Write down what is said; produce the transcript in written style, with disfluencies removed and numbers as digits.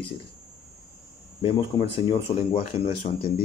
Vemos como el Señor su lenguaje no es su entendido.